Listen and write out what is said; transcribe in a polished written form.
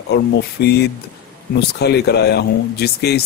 और मुफीद नुस्खा लेकर आया हूँ, जिसके।